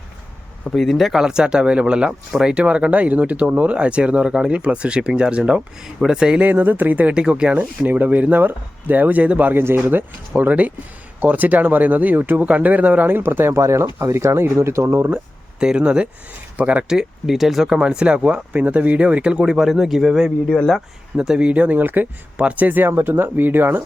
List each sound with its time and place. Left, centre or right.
0.6 s speech: centre
6.4 s speech: right
15.6 s speech: centre; by 23.8 s right